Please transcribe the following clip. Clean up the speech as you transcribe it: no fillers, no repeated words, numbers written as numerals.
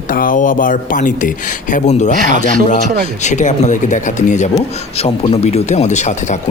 তাও আবার পানিতে। হ্যাঁ বন্ধুরা, আজ আমরা সেটাই আপনাদেরকে দেখাতে নিয়ে যাব। সম্পূর্ণ ভিডিওতে আমাদের সাথে থাকুন।